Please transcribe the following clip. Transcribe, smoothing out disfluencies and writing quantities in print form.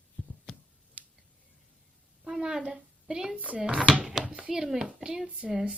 Помада Принцесса фирмы Принцесса.